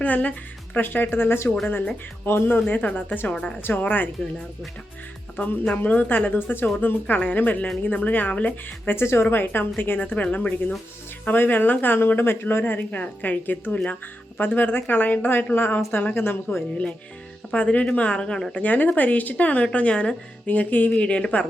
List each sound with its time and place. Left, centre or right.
0.0 s speech: left
0.8 s speech: left
3.6 s speech: left
5.6 s speech: left
8.9 s speech: left
10.0 s speech: left
11.3 s speech: left
15.9 s speech: left
16.1 s speech: left
17.5 s speech: left
18.5 s speech: left
20.9 s speech: left